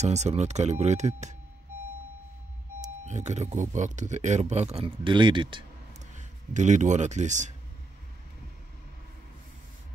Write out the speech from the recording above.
Sensor not calibrated. I gotta go back to the airbag and delete it. Delete one at least.